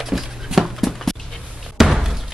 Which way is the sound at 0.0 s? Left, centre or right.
Centre.